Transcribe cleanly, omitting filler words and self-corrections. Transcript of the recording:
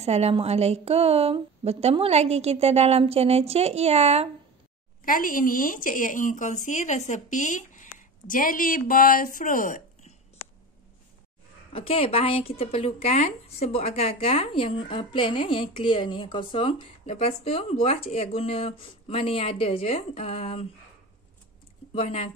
Assalamualaikum. Bertemu lagi kita dalam channel Cik Ya. Kali ini Cik Ya ingin kongsi resepi jelly ball fruit. Okey, bahan yang kita perlukan, serbuk agar-agar yang plain yang clear ni, yang kosong. Lepas tu buah Cik Ya guna mana yang ada je. Buah nangka.